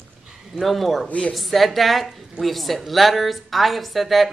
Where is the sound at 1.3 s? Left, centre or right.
Centre.